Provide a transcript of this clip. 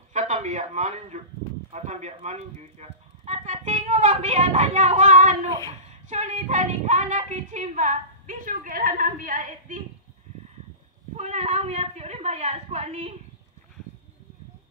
Xátambiyaꞌ jma̱á nindxu̱ꞌ, átambiyaꞌ jma̱á nindxu̱ꞌ ixiaꞌ. Atsatsíŋú mambiyaꞌ naña̱wáa̱nnu̱ꞌ, xú li̱tha̱ni̱ ikháán nákhí chímba̱a̱, rí xúge̱ꞌ rá nambiyaꞌ eꞌdi. Phú naráwii̱n a̱tiu̱nꞌ rí mba̱ya̱a̱ꞌ xkua̱ꞌnii.